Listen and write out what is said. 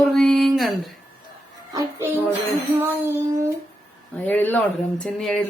Morning ಅನ್ರಿ. Hi friends, good morning. ಹೇಳಿಲ್ಲ ನೋಡ್ರಿ, ನಮ್ಮ ಚಿನ್ನಿ ಹೇಳಿಲ್ಲ.